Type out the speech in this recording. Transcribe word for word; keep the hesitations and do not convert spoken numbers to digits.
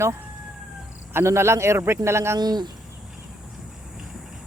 No? Ano na lang, air brake na lang ang.